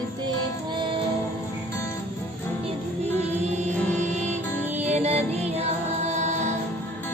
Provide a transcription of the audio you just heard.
हैं ये नदियाँ।